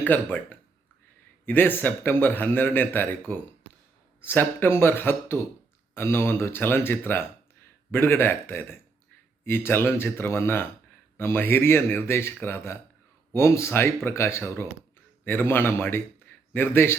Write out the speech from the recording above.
ಶಂಕರ್ ಭಟ್. ಇದೇ ಸೆಪ್ಟೆಂಬರ್ 12ನೇ ತಾರೀಕು ಸೆಪ್ಟೆಂಬರ್ 10 ಅನ್ನೋ ಒಂದು ಚಲನಚಿತ್ರ ಬಿಡುಗಡೆ ಆಗ್ತಾಯಿದೆ. ಈ ಚಲನಚಿತ್ರವನ್ನು ನಮ್ಮ ಹಿರಿಯ ನಿರ್ದೇಶಕರಾದ ಓಂ ಸಾಯಿ ಪ್ರಕಾಶ್ ಅವರು ನಿರ್ಮಾಣ ಮಾಡಿ ನಿರ್ದೇಶನ.